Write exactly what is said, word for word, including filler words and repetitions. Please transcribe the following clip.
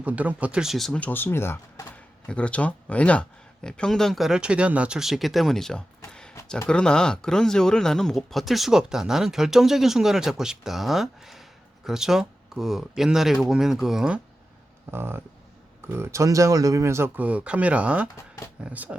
분들은 버틸 수 있으면 좋습니다. 예, 그렇죠. 왜냐? 예, 평단가를 최대한 낮출 수 있기 때문이죠. 자, 그러나 그런 세월을 나는 못 버틸 수가 없다. 나는 결정적인 순간을 잡고 싶다. 그렇죠? 그 옛날에 그 보면 그, 어, 그 전장을 누비면서 그 카메라 예, 사-